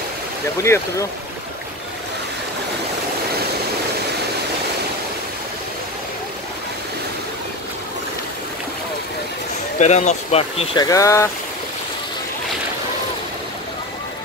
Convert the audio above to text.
E é bonito, viu? Esperando nosso barquinho chegar.